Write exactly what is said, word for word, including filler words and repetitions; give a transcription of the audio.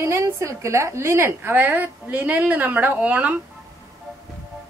Linen സിൽക്കില് linen, അതായത് ലിനനിൽ നമ്മുടെ ഓണം.